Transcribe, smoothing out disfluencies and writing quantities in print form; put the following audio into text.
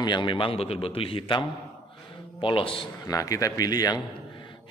Yang memang betul-betul hitam polos. Nah, kita pilih yang